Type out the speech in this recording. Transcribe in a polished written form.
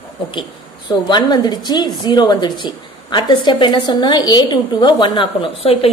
Okay, so 1 வந்துடுச்சு, 0 வந்துடுச்சு. அடுத்த ஸ்டெப் என்ன சொன்னா A22 1 ஆக்கணும். ஸோ இப்போ